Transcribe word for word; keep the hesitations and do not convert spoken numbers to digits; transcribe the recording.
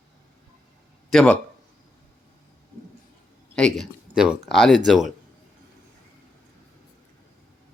ते बघ, आहे का? ते बघ, आलेच जवळ.